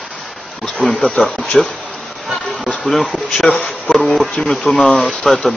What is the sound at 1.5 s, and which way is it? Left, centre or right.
Speech, centre.